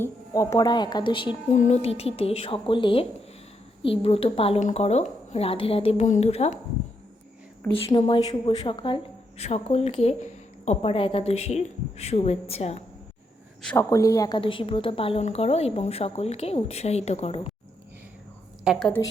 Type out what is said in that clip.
অপরা একাদশীর পুণ্যতিথিতে সকলে এই ব্রত পালন করো। রাধে রাধে বন্ধুরা, কৃষ্ণময় শুভ সকাল। সকলকে অপরা একাদশীর শুভেচ্ছা। সকলেই একাদশী ব্রত পালন করো এবং সকলকে উৎসাহিত করো। একাদশী।